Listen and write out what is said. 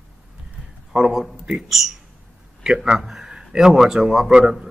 How about this? ကဲနာအဲ့ဟိုကျွန်တော် product.